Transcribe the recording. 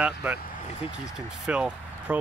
But I think he can fill.